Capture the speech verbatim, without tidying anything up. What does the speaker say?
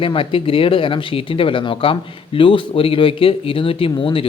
മറ്റ് ഗ്രേഡ് ഇനം ഷീറ്റിന്റെ വില നോക്കാം. ലൂസ് ഒരു കിലോയ്ക്ക് ഇരുന്നൂറ്റി മൂന്ന്.